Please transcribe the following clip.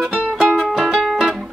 (no speech)